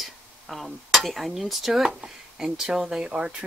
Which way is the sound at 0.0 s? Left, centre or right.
Centre.